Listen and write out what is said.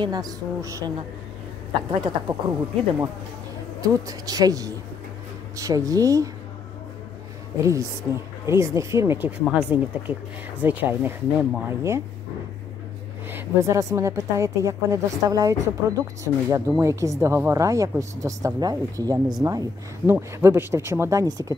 Сушена. Так, давайте так по кругу підемо. Тут чаї. Чаї різні. Різних фірм, яких в магазинів таких звичайних немає. Ви зараз мене питаєте, як вони доставляють цю продукцію? Ну, я думаю, якісь договори якось доставляють, я не знаю. Ну, вибачте, в чемодані стільки.